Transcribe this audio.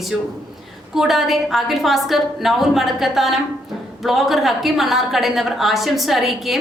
കൂടാതെ അഖിൽ ഭാസ്കർ, നൗൽ മടക്കത്താനം, ബ്ലോഗർ ഹക്കീം മണ്ണാർക്കാട് എന്നിവർ ആശംസ അറിയിക്കുകയും.